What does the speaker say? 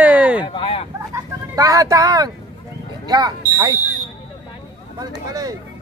Bahaya. Tahan, tahan. Ya, ai. Balik, balik.